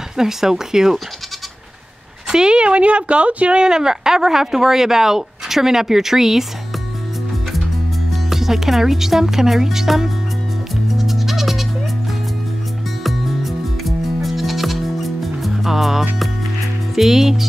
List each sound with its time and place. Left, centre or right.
0.2 s speech: centre
2.2 s speech: centre
3.6 s speech: centre
8.1 s speech: centre
10.9 s music: centre
13.0 s music: centre
16.9 s speech: centre